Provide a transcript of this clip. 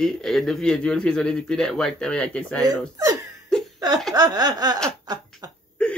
And the face, your face on the that white time I can sign us.